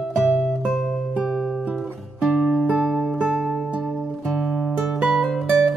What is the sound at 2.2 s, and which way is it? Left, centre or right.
Music, centre.